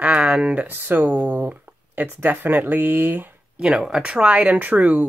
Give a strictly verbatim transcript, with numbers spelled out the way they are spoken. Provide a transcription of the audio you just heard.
And so it's definitely, you know, a tried and true.